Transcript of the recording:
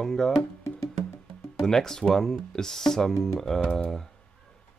Conga. The next one is some